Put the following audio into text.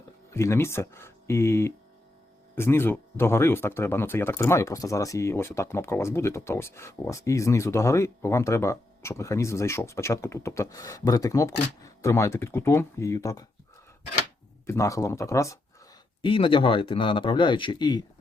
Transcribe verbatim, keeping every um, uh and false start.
вільне місце. І знизу до гори, ось так треба. Ну, це я так тримаю, просто зараз її ось отак кнопка у вас буде, тобто ось у вас. І знизу до гори вам треба, щоб механізм зайшов. Спочатку тут. Тобто берете кнопку, тримаєте під кутом, її так під нахилом, так раз. І надягаєте на направляючі, і.